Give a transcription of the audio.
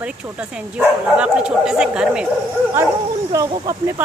एक छोटा सा एनजीओ खोला हुआ है अपने छोटे से घर में, और वो उन लोगों को अपने पास।